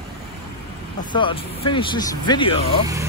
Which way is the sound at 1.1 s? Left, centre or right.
Centre.